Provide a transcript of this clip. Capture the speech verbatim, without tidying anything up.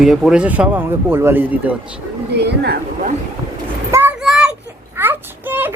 শুয়ে পড়েছে সব, আমাকে কোল বালিশ দিতে হচ্ছে। দে না বাবা। আজকে।